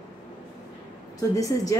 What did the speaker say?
So this is just